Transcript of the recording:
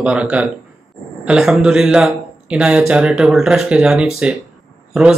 वबरकातुहू। अल्हम्दुलिल्लाह, Inaya charitable trust के जानिब से रोज़।